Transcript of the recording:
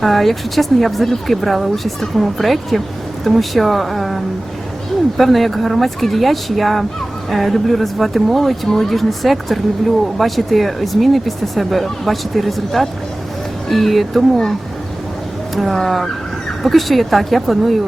Якщо чесно, я б залюбки брала участь в такому проєкті, тому що, ну, певно, як громадський діяч я люблю розвивати молодь, молодіжний сектор, люблю бачити зміни після себе, бачити результат. І тому поки що я планую.